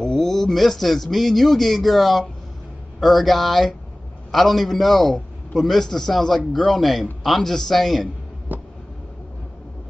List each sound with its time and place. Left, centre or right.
0.0 s a man's voice: centre
8.5 s vehicle: right